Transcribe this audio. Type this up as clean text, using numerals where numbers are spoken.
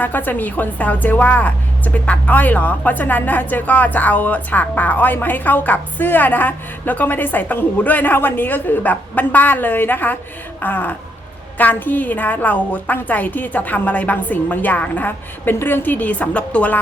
ก็จะมีคนแซวเจ๊ว่าจะไปตัดอ้อยเหรอ เพราะฉะนั้นนะคะเจ๊ก็จะเอาฉากป่าอ้อยมาให้เข้ากับเสื้อนะคะ แล้วก็ไม่ได้ใส่ตังหูด้วยนะคะ วันนี้ก็คือแบบบ้านๆเลยนะคะ การที่นะคะเราตั้งใจที่จะทำอะไรบางสิ่งบางอย่างนะคะ เป็นเรื่องที่ดีสำหรับตัวเรา